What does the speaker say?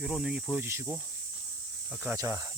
요런 능이 보여주시고, 아까 자.